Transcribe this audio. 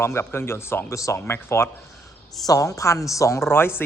ร้อมกับเครื่องยนต์ 2.2 Max Force 2,200